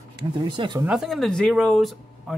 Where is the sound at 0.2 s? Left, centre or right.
Centre.